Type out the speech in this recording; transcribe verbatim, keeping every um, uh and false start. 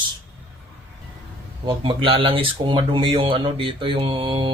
Huwag maglalangis kung madumi yung ano dito, yung.